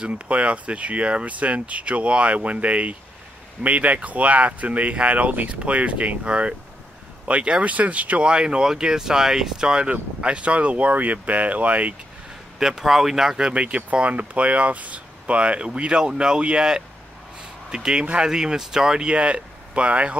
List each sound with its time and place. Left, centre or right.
0.0 s speech: right
12.5 s speech: centre
13.5 s speech: right